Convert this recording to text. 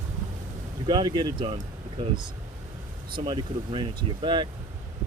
You got to get it done because somebody could have ran into your back.